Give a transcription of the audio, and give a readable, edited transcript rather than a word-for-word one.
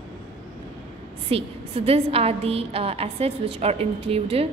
See, so these are the assets which are included.